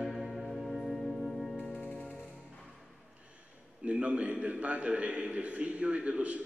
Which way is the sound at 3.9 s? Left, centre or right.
Right.